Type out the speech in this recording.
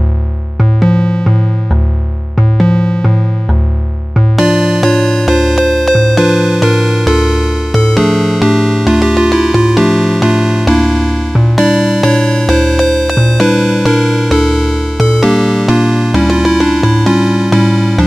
(no speech)